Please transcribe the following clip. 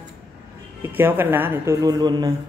Cái kéo cắt lá thì tôi luôn luôn.